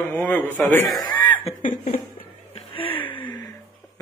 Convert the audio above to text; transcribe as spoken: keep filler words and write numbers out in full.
मुंह में घुसा दे।